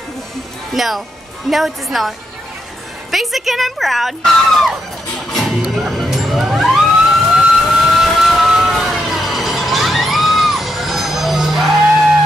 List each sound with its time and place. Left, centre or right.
0.7 s a woman's voice: centre
5.3 s a sound: centre
5.6 s music: centre
7.3 s vehicle: centre